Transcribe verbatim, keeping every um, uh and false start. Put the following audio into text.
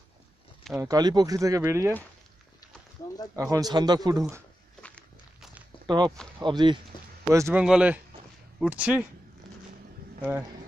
কালীপোখরি থেকে বেরিয়ে এখন Sandakphu top of the West বেঙ্গলে উঠছি।